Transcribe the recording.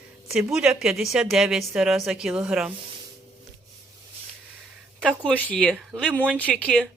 Цибуля 59 стара за кілограм. Також є лимончики.